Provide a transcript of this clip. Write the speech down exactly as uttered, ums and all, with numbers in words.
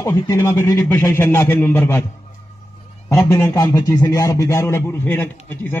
Ofitti nama birrii dhibba shan shannaa kennuun barbaada. Rabbi nan qaanfachiisin yaa Rabbi, Daaroo Labuu dhufee nan qaanfachiisin.